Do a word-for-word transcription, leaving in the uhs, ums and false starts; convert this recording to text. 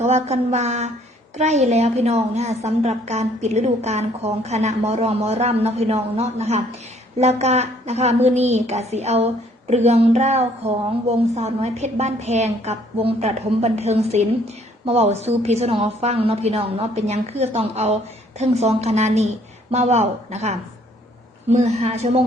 ก็ว่ากันว่าใกล้แล้วพี่น้องนะคะสำหรับการปิดฤดูกาลของคณะหมอรองหมอรำเนาะพี่น้องเนาะนะคะ แล้วก็นะคะมื้อนี้ก็สิเอาเรื่องราวของวงสาวน้อยเพชรบ้านแพงกับวงประถมบันเทิงศิลป์มาเว้าสู่พี่สู่น้องฟังเนาะพี่น้องเนาะเป็นหยังคือต้องเอาเทิงสองคณะนี้มาเว้านะคะ มื้อห้าชั่วโมง